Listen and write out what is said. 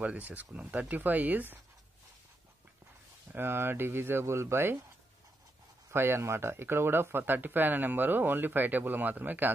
తీసేసుకుందాం. 35 is divisible by 5 అనమాట. ఇక్కడ కూడా 35 అనే number only 5 table మాత్రమే క్యాన్సిల్.